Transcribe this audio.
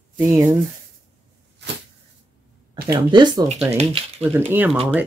Then I found this little thing with an M on it.